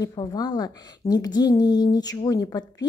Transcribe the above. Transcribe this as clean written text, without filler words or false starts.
Шлифовала, нигде ничего не подписывала.